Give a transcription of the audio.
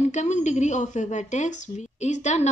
Incoming degree of a vertex is the